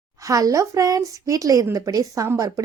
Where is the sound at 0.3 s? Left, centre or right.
Right.